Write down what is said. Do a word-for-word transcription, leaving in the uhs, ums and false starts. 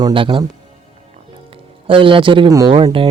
ഉണ്ടാക്കണം. അതുപോലെ ചെറിയൊരു മോഡുണ്ട്.